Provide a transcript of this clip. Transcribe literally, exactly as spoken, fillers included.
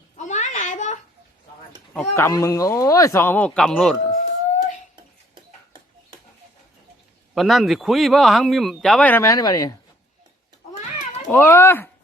เอามาหลายบ่ เอากำมึงโอ้ยสองเอากำโลด วันนั้นสิคุยบ่หังมีจะไว้ทำไมนี่บัดนี้ เอามา โอ้ย